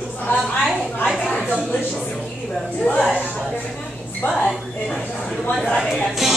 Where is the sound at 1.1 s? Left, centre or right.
Centre.